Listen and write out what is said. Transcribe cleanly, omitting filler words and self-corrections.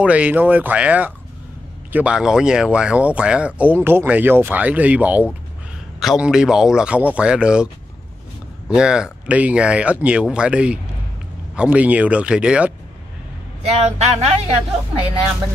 Đi nó mới khỏe, chứ bà ngồi nhà hoài không có khỏe. Uống thuốc này vô phải đi bộ, không đi bộ là không có khỏe được nha. Đi ngày ít nhiều cũng phải đi, không đi nhiều được thì đi ít. Sao người ta nói thuốc này nè mình.